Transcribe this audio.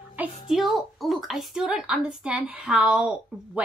I still don't understand how